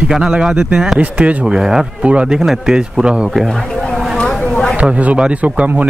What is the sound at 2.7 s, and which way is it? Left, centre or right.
Speech, centre.